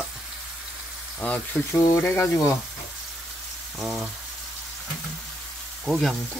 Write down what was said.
출출해가지고 고기 한번.